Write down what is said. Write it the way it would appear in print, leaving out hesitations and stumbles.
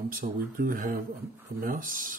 So we do have a mouse.